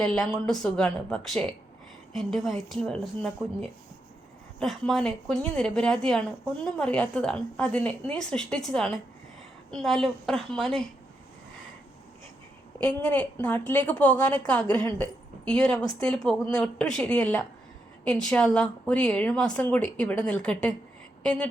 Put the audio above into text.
എല്ലാം കൊണ്ടും സുഖമാണ്. പക്ഷേ എന്റെ വയറ്റിൽ വളരുന്ന കുഞ്ഞ്, റഹ്മാനെ, കുഞ്ഞ് നിരപരാധിയാണ്, ഒന്നും അറിയാത്തതാണ്, അതിനെ നീ സൃഷ്ടിച്ചതാണ്. എന്നാലും റഹ്മാനെ, എങ്ങനെ നാട്ടിലേക്ക് പോകാനൊക്കെ ആഗ്രഹമുണ്ട്. ഈ ഒരവസ്ഥയിൽ പോകുന്നത് ഒട്ടും ശരിയല്ല. ഇൻഷാ അല്ലാ ഒരു 7 മാസം കൂടി ഇവിടെ നിൽക്കട്ടെ, എന്നിട്ട്.